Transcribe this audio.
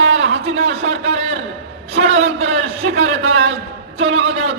হাসিনা সরকারের ষড়যন্ত্রের শিকারে তারা জনগণের।